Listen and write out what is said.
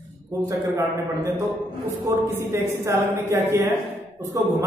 खूब चक्कर काटने पड़ते हैं। तो उसको किसी टैक्सी चालक ने क्या किया है, उसको घुमा।